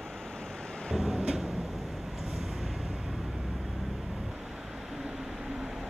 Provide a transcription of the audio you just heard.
(no speech)